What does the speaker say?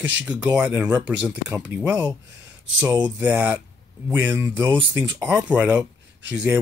She could go out and represent the company well, so that when those things are brought up, she's able